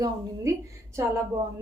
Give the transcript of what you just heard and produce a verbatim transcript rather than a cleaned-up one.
ఉండింది, చాలా బాగుంది.